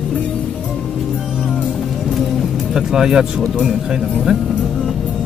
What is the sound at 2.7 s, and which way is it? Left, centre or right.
Speech, centre.